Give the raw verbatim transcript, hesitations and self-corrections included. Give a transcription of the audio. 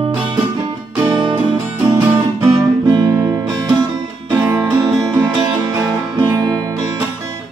(no speech)